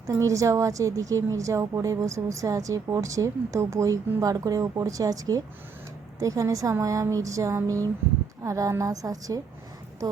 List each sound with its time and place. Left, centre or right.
0.1 s a woman's voice: right